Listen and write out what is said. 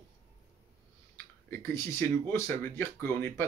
Et que si c'est nouveau, ça veut dire qu'on n'est pas